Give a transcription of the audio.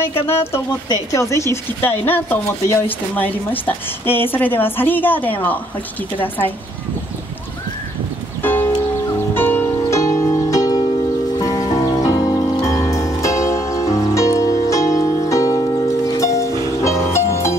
ないかなと思って、今日ぜひ吹きたいなと思って用意してまいりました。それではサリーガーデンをお聴きください。